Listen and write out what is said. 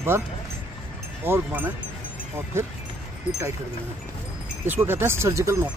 बार और घुमाना है और फिर ये टाइट कर देना है। इसको कहते हैं सर्जिकल not.